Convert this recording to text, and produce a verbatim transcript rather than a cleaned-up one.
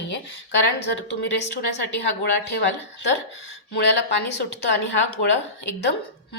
आहे, कारण जर तुम्ही रेस्ट होण्यासाठी हा गोळा ठेवाल तर मुळ्याला पाणी सुटतं आणि हा गोळा एकदम.